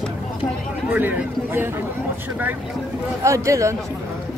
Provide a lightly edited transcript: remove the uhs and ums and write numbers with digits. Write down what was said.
Brilliant. Yeah. What's your name? Dylan.